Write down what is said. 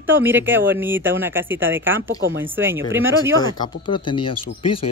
Mire qué bonita, una casita de campo como en sueño. Pero primero Dios. De campo, pero tenía su piso.